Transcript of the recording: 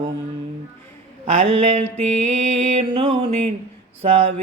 അല്ലൽ തീർന്നു നിൻ.